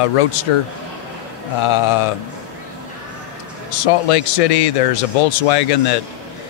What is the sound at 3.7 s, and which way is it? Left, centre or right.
Speech, left.